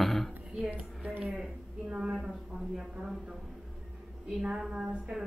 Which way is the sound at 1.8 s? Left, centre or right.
Right.